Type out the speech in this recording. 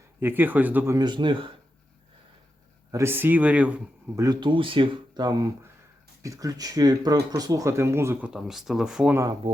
Якихось допоміжних ресіверів, блютусів, там, прослухати музику там, з телефона або.